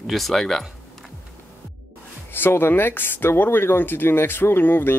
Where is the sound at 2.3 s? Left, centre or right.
Left.